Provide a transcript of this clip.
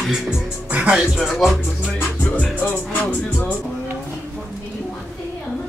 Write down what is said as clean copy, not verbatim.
I ain't trying to walk in the snake. Oh, bro, you know.